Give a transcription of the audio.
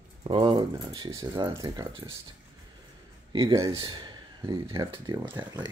Oh, no, she says, I think I'll just, you guys, you'd have to deal with that later.